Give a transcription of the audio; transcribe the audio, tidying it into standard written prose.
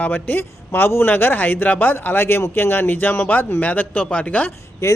కాబట్టి మహబూబ్ నగర్, హైదరాబాద్, అలాగే ముఖ్యంగా నిజామాబాద్, మెదక్తో పాటుగా.